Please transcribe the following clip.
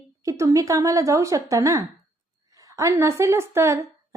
की तुम्ही कामाला जाऊ शकता ना? आणि नसेलच तर.